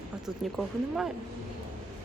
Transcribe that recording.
А тут нікого немає.